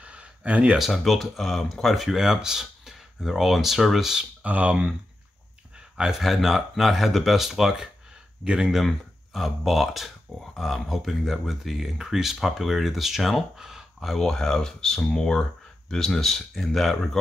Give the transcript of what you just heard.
And yes, I've built quite a few amps, and they're all in service. I've had not had the best luck getting them bought. Hoping that with the increased popularity of this channel, I will have some more business in that regard.